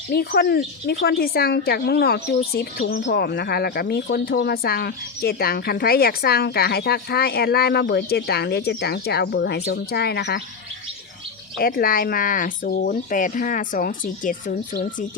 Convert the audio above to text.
มีคนที่สั่งจากเมืองนอกอยู่10ถุงพร้อมนะคะ แล้วก็มีคนโทรมาสั่งเจตังคันไผอยากสั่งก็ให้ทักทาย add ไลน์มาเบอร์เจตังเดี๋ยวเจตังจะเอาเบอร์ให้สมชายนะคะ add ไลน์มา 0852470047